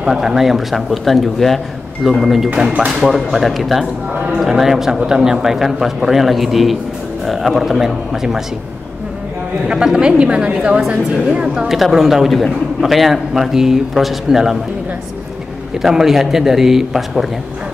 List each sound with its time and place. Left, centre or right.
0.0 s a man's voice: centre
9.9 s a woman's voice: centre
11.7 s a man's voice: centre
15.8 s a man's voice: centre